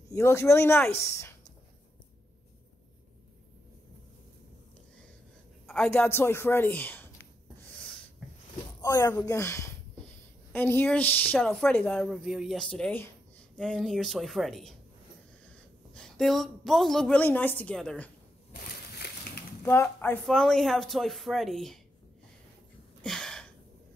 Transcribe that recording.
He looks really nice. I got Toy Freddy. Oh yeah, I forgot. And here's Shadow Freddy that I reviewed yesterday. And here's Toy Freddy. They both look really nice together. But I finally have Toy Freddy.